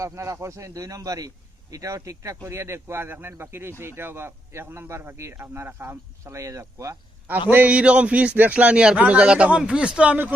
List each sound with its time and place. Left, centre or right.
0.0 s speech: right
7.5 s a man's voice: centre